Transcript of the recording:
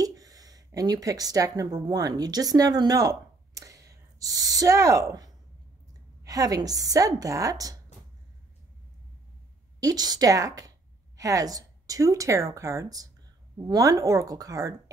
and you pick stack number 1. You just never know. So, having said that, each stack has 2 tarot cards, 1 oracle card,